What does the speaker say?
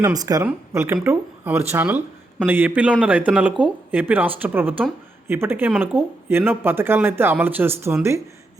నమస్కారం, welcome to our channel. మన ఏపీలో ఉన్న రైతన్నలకు ఏపీ రాష్ట్ర ప్రభుత్వం ఇప్పటికే మనకు ఎన్నో పథకాలను అయితే అమలు చేస్తుంది.